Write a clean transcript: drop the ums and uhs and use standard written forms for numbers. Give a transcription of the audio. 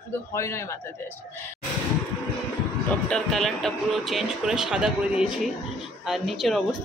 শুধু হয় নয় মাথাতে আসে। টপটার কালারটা পুরো চেঞ্জ করে সাদা করে দিয়েছি, আর নিচের অবস্থা।